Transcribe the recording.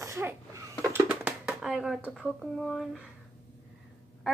Okay. I got the Pokemon.